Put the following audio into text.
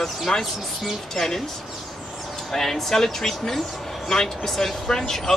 Nice and smooth tannins. And cellar treatment, 90% French.